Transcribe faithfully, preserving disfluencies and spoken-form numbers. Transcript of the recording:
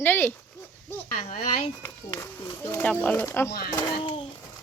ได้ดิ อ่ะไว้ไว้ จับเอารถเอา หมา